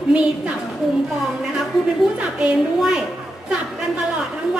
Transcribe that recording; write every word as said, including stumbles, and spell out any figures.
มีจับคูปองนะคะ คุณเป็นผู้จับเองด้วย จับกันตลอดทั้งวัน